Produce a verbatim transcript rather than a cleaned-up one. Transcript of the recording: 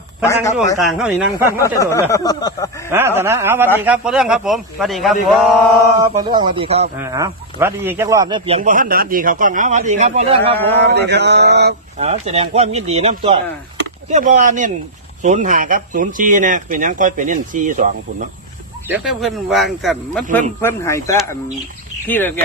เพิ่นนั่งอยู่ข้างๆเฮานี่นั่งฟังมันจะโดดเลยนะสนะเอาสวัสดีครับพ่อเรื่องครับผมสวัสดีครับ สวัสดีครับพ่อเรื่องสวัสดีครับ อ่าเอาสวัสดีอีกจักรอบเด้อเปียงบ่ทันสวัสดีครับกล้องเอาสวัสดีครับพ่อเรื่องครับผม สวัสดีครับ เอาแสดงความยินดีนำตัวเที่บ่ว่าเน้นศูนย์ห้ากับศูนย์สี่เนี่ยเป็นหยังค่อยไปเน้นสี่สองพุ่นเนาะ เดี๋ยวแต่เพิ่นวางกัน มันเพิ่นเพิ่นให้แต่อันที่แรก